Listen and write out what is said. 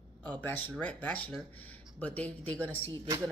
A bachelorette, bachelor, but they're gonna